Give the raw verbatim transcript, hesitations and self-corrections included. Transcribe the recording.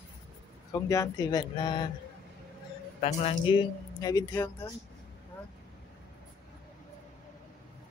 Không gian thì vẫn là vắng lặng như ngày bình thường thôi. Đó.